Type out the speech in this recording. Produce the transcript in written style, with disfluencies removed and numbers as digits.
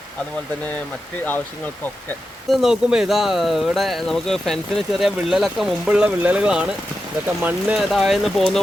അതുപോലെ തന്നെ മറ്റ് ആവശ്യങ്ങൾക്കൊക്കെ. ഇത് നോക്കുമ്പോൾ ഇതാ ഇവിടെ നമുക്ക് ഫെൻസിന് ചെറിയ വിള്ളലൊക്കെ മുമ്പുള്ള വിള്ളലുകളാണ്. ഇതൊക്കെ മണ്ണ് താഴ്ന്ന് പോകുന്ന.